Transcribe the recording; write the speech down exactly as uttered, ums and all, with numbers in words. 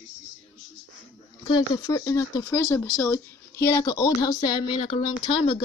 Cause like the first in like the first episode, he had like an old house that I made like a long time ago.